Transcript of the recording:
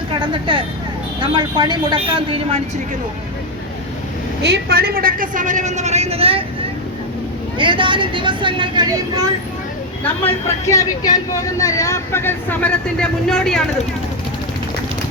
കടന്നിട്ട് നമ്മൾ പണി മുടക്കാൻ തീരുമാനിച്ചിരിക്കുന്നു. ഈ പണിമുടക്ക് സമരം എന്ന് പറയുന്നത് ഏതാനും ദിവസങ്ങൾ കഴിയുമ്പോൾ നമ്മൾ പ്രഖ്യാപിക്കാൻ പോകുന്ന രാപ്പകൽ സമരത്തിന്റെ മുന്നോടിയാണിത്.